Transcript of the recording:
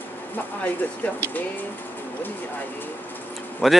Ma ai gø shvdv̀ng le, wani ai le. Wedø.